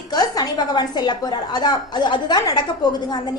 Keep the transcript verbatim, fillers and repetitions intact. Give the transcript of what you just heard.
சனி பகவான் செல்ல போறார். அதான் அது அதுதான் நடக்க போகுதுங்க. அந்த.